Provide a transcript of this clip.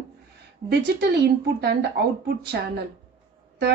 Digital input and output channel.